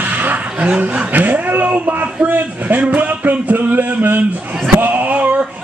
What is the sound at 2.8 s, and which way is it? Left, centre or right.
Speech, right.